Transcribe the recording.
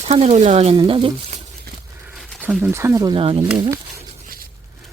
산으로 올라가겠는데, 아주? 점점 산으로 올라가겠는데, 그죠?